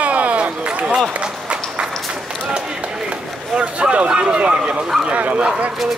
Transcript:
Pure Franchi, ma quindi niente.